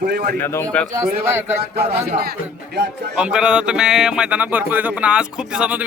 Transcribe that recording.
धन्यवाद ओमकार. ओमकार दादा, तुम्ही मैदानात भरपूर येतो, पण आज खूप दिवसांना तुम्ही.